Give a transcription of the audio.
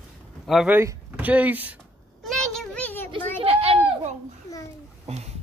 Ivy, cheese. This is gonna end wrong.